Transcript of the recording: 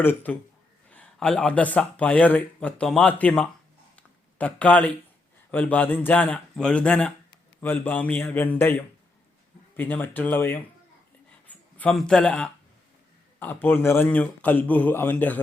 എടുത്തു. അൽ അദസ പയറ്, തൊമാത്തിമ തക്കാളി, വൽ ബാദിഞ്ചാന വഴുതന, വൽ ബാമിയ വെണ്ടയും പിന്നെ മറ്റുള്ളവയും. ഫംതല അപ്പോൾ നിറഞ്ഞു, ഖൽബുഹു അവന്റെ.